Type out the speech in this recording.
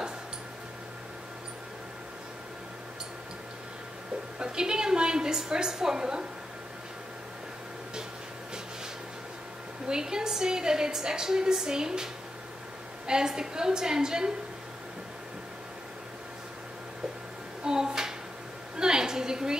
But keeping in mind this first formula, we can say that it's actually the same as the cotangent of 90 degrees.